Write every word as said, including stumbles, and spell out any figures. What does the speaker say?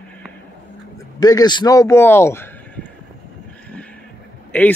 The biggest snowball.